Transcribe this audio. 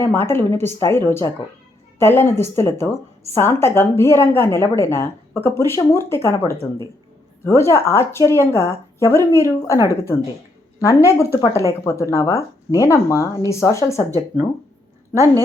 మాటలు వినిపిస్తాయి రోజాకు. తెల్లని దుస్తులతో శాంత గంభీరంగా నిలబడిన ఒక పురుషమూర్తి కనబడుతుంది. రోజా ఆశ్చర్యంగా ఎవరు మీరు అని అడుగుతుంది. నన్నే గుర్తుపట్టలేకపోతున్నావా? నేనమ్మా నీ సోషల్ సబ్జెక్ట్ను. నన్ను.